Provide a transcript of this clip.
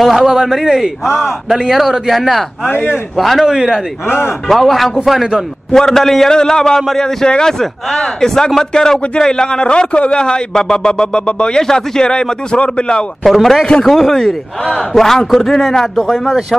Waxa uu abaalmarinayey dhalinyaro orodyahana ah, waxaana uu yidhaahday waa waxaan ku faani doonno. War dhalinyarada la abaalmaryada sheegaasa isaag madkeerow ku jiray lang ana roorka ogahay babababababa yeshaasi sheeray maduus roor bilaawa. War Maraykanka wuxuu yidhi waxaan kordhinaynaa duqaymada.